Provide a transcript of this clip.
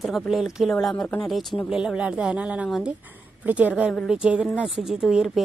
பிள்ளைகளுக்கு கீழே விழாமல் இருக்கும். நிறைய சின்ன பிள்ளைகள் விளையாடுது. அதனால் நாங்கள் வந்து இப்படி செய்யிருக்கோம். இப்படி செய்திருந்தால் சுஜித் உயிர்.